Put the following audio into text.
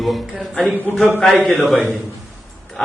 आणि कुठं काय केलं पाहिजे.